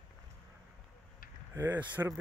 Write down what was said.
E, Srbi.